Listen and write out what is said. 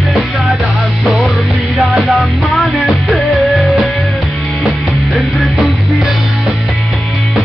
Dejarás dormir al amanecer entre tus piernas.